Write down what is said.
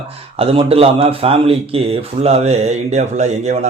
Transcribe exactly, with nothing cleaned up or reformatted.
அது மட்டும் இல்லாமல் ஃபேமிலிக்கு ஃபுல்லாகவே இந்தியா ஃபுல்லாக எங்கே வேணாலும்.